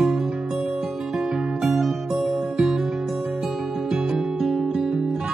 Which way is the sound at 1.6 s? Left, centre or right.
Centre.